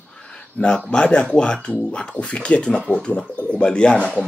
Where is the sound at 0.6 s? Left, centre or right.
Left.